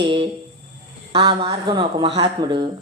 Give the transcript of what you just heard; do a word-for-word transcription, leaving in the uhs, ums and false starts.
ఆ మార్గం ఒక మహాత్ముడు.